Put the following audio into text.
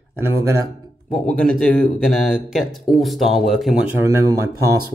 And then what we're gonna do, we're gonna get AllStar working once I remember my password.